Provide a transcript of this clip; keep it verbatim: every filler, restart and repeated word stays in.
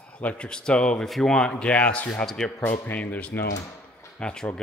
Electric stove. If you want gas, you have to get propane. There's no natural gas.